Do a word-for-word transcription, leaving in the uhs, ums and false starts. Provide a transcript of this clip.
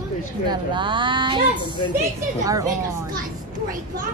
The lights are on.